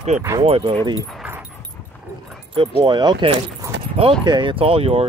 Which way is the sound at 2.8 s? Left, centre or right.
Centre.